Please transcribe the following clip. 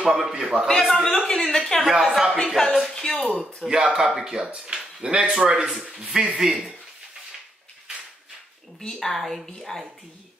On my paper. Babe, I'm looking in the camera because I think I look cute. Yeah, copycat. The next word is vivid. V-I-V-I-D.